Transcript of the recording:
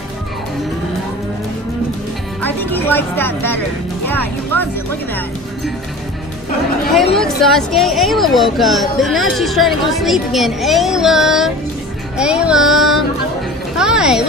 I think he likes that better. Yeah, he loves it. Look at that. Hey, look, Sasuke, Ayla woke up, but now she's trying to go sleep again. Ayla! Ayla! Hi.